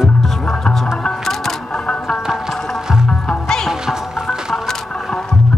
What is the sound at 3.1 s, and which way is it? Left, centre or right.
Music, centre.